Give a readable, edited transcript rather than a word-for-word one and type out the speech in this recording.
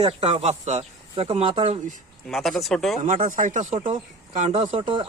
একটা বাচ্চা, দেখো মাথাটা ছোট, মাথার সাইজটা ছোট, কানটা ছোট।